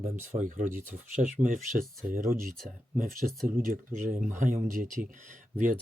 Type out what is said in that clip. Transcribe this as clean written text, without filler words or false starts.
Swoich rodziców. Przecież my wszyscy rodzice, my wszyscy ludzie, którzy mają dzieci, wiedzą,